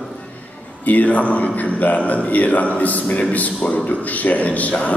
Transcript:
İran hükümdarının, İran'ın ismini biz koyduk, Şehinşah'ın.